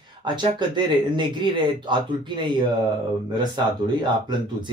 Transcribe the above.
Acea cădere, înnegrire a tulpinei răsadului, a plântuței,